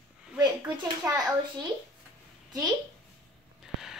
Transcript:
Wait, Guten Chan Oshi? G?